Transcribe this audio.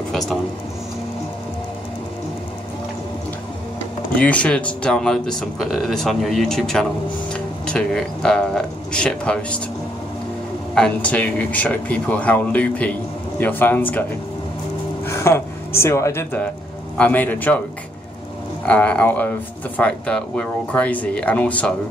First time. You should download this and put this on your YouTube channel to shitpost and to show people how loopy your fans go. See what I did there? I made a joke out of the fact that we're all crazy and also